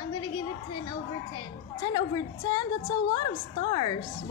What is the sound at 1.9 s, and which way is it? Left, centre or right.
A woman's voice, centre.